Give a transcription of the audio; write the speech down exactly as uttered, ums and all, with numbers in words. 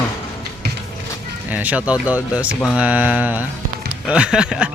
Ayan, shout out daw, daw sa mga.